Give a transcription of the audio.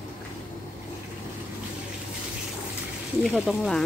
นี่เขาต้องล้าง